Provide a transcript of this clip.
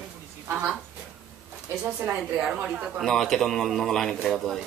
Ajá. Esas se las entregaron ahorita cuando... No, es que no nos las han entregado todavía.